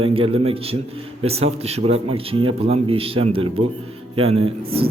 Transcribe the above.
Engellemek için ve saf dışı bırakmak için yapılan bir işlemdir bu. Yani siz